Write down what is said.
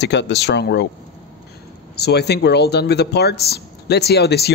To cut the strong rope. So I think we're all done with the parts. Let's see how this